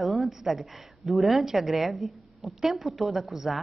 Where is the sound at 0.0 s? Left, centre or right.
Centre.